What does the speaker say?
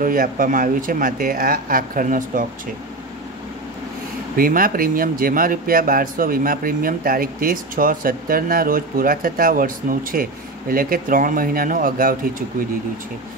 આપવામાં આવ્યું છે, માટે આ આખરનો સ્ટોક છે. વીમા પ્રીમિયમ, જેમાં રૂપિયા 1200 વીમા પ્રીમિયમ તારીખ 30/6/17ના રોજ પૂરા થતા વર્ષનું છે, એટલે કે 3 મહિનાનું અગાઉથી ચૂકવી દીધું છે.